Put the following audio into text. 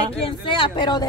Quien sea, pero de